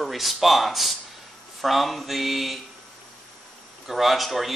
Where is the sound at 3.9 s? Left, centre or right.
Centre.